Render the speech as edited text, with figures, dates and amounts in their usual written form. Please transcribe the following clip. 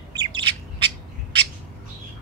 (no speech)